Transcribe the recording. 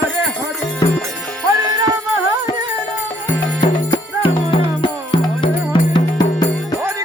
Hare Hare, Hare Ram Hare Ram, Ram Ram Hare Hare. Hare.